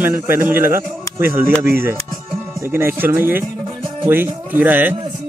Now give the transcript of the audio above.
मैंने पहले मुझे लगा कोई हल्दी का बीज है, लेकिन एक्चुअल में ये कोई कीड़ा है।